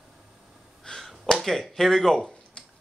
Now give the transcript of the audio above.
Ok, here we go.